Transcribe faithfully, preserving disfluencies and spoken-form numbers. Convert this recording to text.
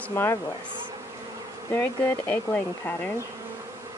Marvelous. Very good egg-laying pattern.